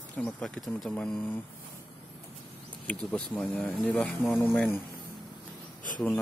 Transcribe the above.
Selamat pagi teman-teman YouTuber semuanya. Inilah monumen Sunan.